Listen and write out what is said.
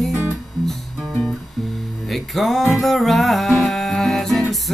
They call the rising sun.